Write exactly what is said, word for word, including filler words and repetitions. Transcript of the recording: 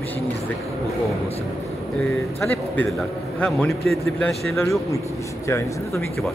Bir şeyin izlek olup olmamasını. E, talep belirler. Ha, manipüle edilebilen şeyler yok mu hikayenin içinde? Tabii ki var.